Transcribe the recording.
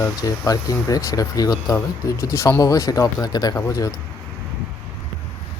যে parking break সেটা free করতে হবে। তো যদি সম্ভব হয় সেটাও আপনাদেরকে দেখাবো যেহেতু।